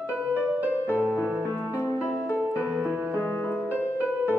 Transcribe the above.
(no speech)